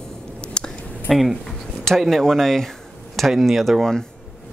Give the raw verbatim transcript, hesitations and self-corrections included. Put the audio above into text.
I can tighten it when I tighten the other one.